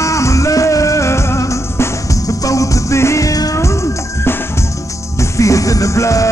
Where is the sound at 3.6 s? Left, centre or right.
Left.